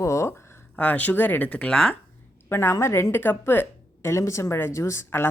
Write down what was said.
Sugar எடுத்துக்கலாம். இப்போ நாம் 2 கப்பு எலுமிச்சம்பழ ஜூஸ்.